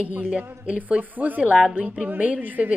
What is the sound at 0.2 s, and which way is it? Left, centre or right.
Speech, right.